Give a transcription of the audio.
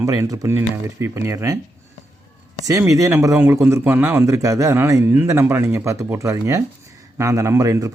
நம்பரை என்ட்ரு பண்ணி நான் வெரிஃபை பண்ணிடுறேன். சேம் இதே நம்பர் தான் உங்களுக்கு வந்திருக்குமான்னா வந்திருக்காது. அதனால் இந்த நம்பரை நீங்கள் பார்த்து போட்டுறாதீங்க. நான் அந்த நம்பரை என்ட்ரு.